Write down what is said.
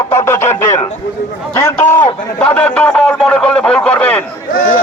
অত্যন্ত জেন্টেল, কিন্তু তাদের দুর্বল মনে করলে ভুল করবেন।